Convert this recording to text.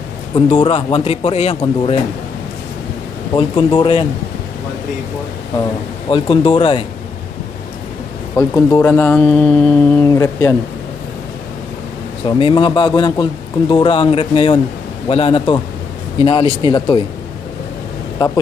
Condura, 134A yan, Condura yan. Old Condura yan. 134. Oh, old Condura eh. Old Condura ng rep yan. So may mga bago ng Condura ang rep ngayon. Wala na to. Inaalis nila to eh. Tapos